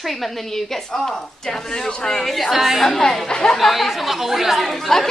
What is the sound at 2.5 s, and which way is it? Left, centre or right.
Speech, centre.